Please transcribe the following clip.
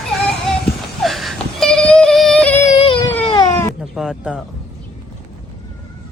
Na bata.